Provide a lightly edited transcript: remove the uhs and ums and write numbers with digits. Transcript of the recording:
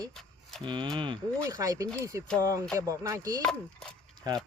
อืม อุ้ยไข่เป็น20 ฟองแกบอกน่ากิน ครับ